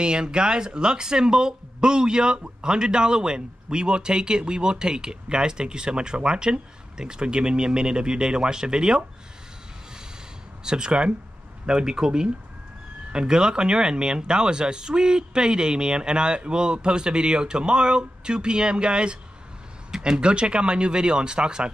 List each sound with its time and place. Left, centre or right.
0.0 s speech: right
10.6 s speech: centre